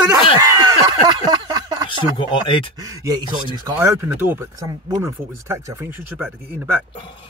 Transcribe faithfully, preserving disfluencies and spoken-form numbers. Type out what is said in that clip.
I've still got hot head. Yeah, he's hot in this car. I opened the door, but some woman thought it was a taxi. I think she was just about to get in the back.